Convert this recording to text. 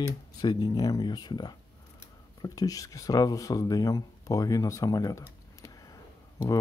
И соединяем ее сюда. Практически сразу создаем половину самолета.